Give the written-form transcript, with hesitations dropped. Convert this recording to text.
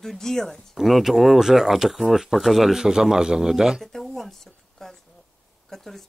Делать. Ну, вы уже, а так вы же показали, что замазано, да? Нет, это он все показывал, который.